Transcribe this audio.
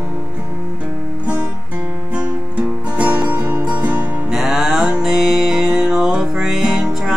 Now and then an old friend tries.